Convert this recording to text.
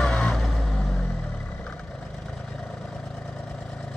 (no speech)